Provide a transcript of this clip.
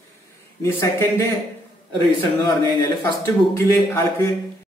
ഇനി second reason എന്ന് പറഞ്ഞു കഴിഞ്ഞാൽ, ഫസ്റ്റ് ബുക്കിൽ ആൾക്ക്